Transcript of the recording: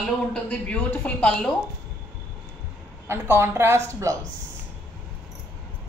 పళ్ళు ఉంటుంది, బ్యూటిఫుల్ పళ్ళు and contrast blouse.